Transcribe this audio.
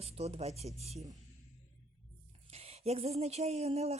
127. Як зазначає Йонела.